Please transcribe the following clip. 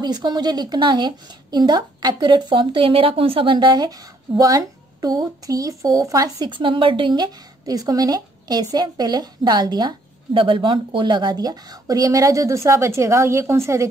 इसको मुझे लिखना है in the accurate form. तो ये मेरा कौन सा बन रहा है, 1 2 3 4 5 6 मेंबर रिंग है। तो इसको मैंने ऐसे पहले डाल दिया, double bond O लगा दिया। और ये मेरा जो दूसरा बचेगा ये कौन सा है?